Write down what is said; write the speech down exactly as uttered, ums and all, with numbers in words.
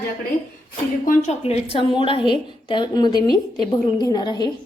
माझ्याकडे सिलिकॉन चॉकलेटचा मोड आहे, त्यामध्ये मी ते भरून घेणार आहे.